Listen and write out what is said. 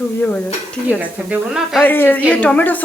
ইয়ে হয়ে যায়। ঠিক আছে, দেবো না। আর ইয়ে টমেটো।